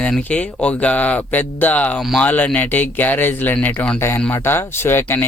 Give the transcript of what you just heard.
దానికి ఒక పెద్ద మాల్ అనేటి గ్యారేజ్లు అనేటివి ఉంటాయి అన్నమాట.